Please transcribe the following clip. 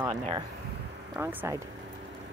On there. Wrong side.